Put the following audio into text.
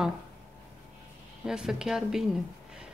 Iasă chiar bine.